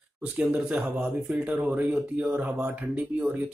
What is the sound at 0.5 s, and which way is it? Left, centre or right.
Speech, right.